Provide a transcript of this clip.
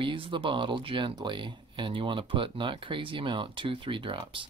Squeeze the bottle gently, and you want to put, not crazy amount, 2-3 drops.